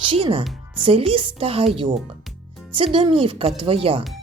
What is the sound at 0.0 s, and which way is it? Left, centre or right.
Speech, centre.